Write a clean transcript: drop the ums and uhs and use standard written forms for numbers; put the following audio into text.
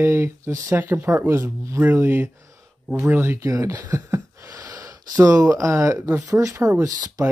The second part was really, really good. So the first part was